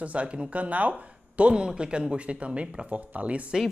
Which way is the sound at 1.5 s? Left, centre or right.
Centre.